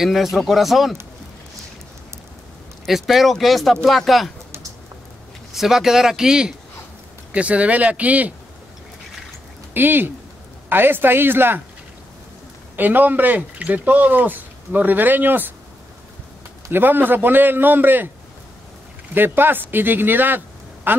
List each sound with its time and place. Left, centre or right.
0.0 s speech: centre
2.9 s speech: centre
5.5 s speech: centre; by 8.4 s right
9.8 s speech: right
12.7 s speech: right
16.7 s speech: right
19.1 s speech: right